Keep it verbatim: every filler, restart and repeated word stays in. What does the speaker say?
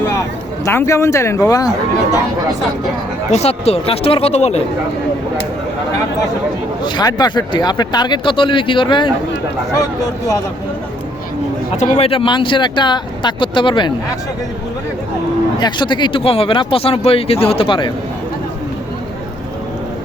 দাম কেমন চাইলেন বাবা? পঁচাত্তর। কাস্টমার কত বলে? ষাট বাষট্টি। আপনার টার্গেট কত হলে বিক্রি করবেন? আচ্ছা বাবা, এটা মাংসের একটা তাক করতে পারবেন? একশো থেকে একটু কম হবে না, পঁচানব্বই কেজি হতে পারে।